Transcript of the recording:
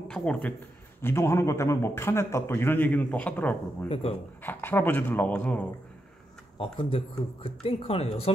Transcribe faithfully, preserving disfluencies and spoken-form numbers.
타고 이렇게 이동하는 것 때문에 뭐 편했다 또 이런 얘기는 또 하더라고요. 보니까. 그러니까요. 하, 할아버지들 나와서. 아, 근데 그, 그 탱크 안에 여섯.